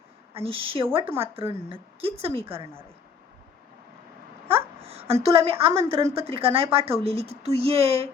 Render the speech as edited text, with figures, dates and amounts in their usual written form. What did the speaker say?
आणि शेवट मात्र नक्कीच मी करणार आहे. हां, आणि तुला मी आमंत्रण पत्रिका नाही पाठवलेली की तू ये.